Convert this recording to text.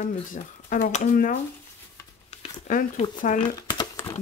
Me dire. Alors, on a un total.